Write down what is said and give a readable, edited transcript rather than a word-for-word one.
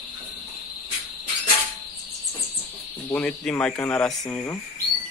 Bonito demais canário assim, viu?